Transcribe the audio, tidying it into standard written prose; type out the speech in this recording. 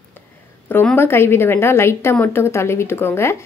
ரொம்ப கைவிட வேண்டாம், லைட்டாக மட்டும் தள்ளி விட்டுக்கோங்க.